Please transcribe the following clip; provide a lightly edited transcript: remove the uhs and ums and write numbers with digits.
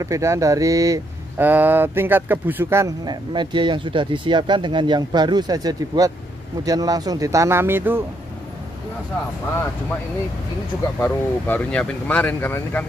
Perbedaan dari tingkat kebusukan media yang sudah disiapkan dengan yang baru saja dibuat kemudian langsung ditanami itu? Ya sama, cuma ini juga baru nyiapin kemarin karena ini kan.